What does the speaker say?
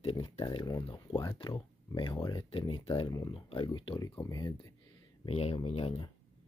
Tenistas del mundo. Cuatro mejores tenistas del mundo. Algo histórico, mi gente. Mi ñaño, mi ñaña.